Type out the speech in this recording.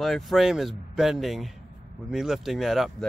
My frame is bending with me lifting that up.